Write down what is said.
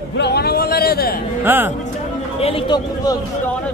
Bular ona bolalar edi. Ha. 59 bo'ldi. Uchta ona.